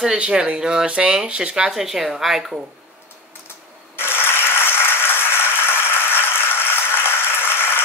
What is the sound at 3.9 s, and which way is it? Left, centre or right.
Ratchet, left.